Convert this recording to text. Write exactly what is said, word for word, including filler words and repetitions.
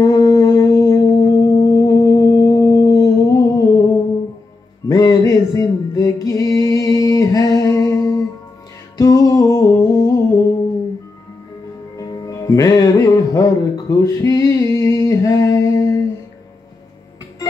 मेरी जिंदगी है, तू मेरी हर खुशी है।